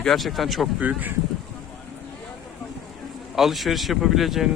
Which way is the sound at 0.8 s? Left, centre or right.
Right.